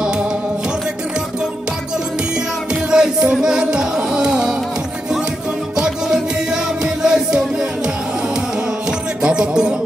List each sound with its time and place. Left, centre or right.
2.7 s music: centre
3.4 s carnatic music: centre
5.8 s music: centre
9.2 s music: centre